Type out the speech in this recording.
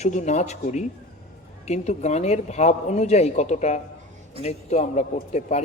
শুধু নাচ করি, কিন্তু গানের ভাব অনুযায়ী কতটা নৃত্য আমরা করতে পারি।